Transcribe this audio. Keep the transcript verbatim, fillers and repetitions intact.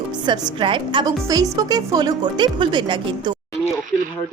Subscribe এবং ফেসবুকে follow করতে ভুলবেন না কিন্তু। আমি অখিল ভাৰতীয়।